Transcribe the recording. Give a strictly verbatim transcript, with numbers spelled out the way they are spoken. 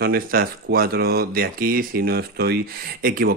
Son estas cuatro de aquí, si no estoy equivocado.